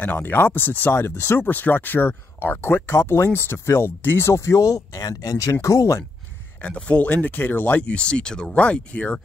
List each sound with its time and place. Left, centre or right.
0.0 s speech: left
0.9 s speech: left
1.5 s speech: left
2.9 s speech: left
3.3 s speech: left
4.0 s speech: left
4.4 s speech: left
6.6 s speech: left
7.9 s speech: centre